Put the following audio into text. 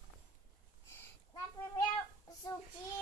Например, жуки.